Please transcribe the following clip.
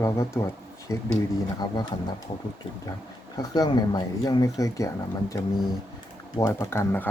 เราก็ตรวจเช็คดูดีนะครับ ว่าขันน็อตครบทุกจุดยังถ้าเครื่องใหม่ๆที่ยังไม่เคยแกะนะมันจะมี วอยประกันนะครับ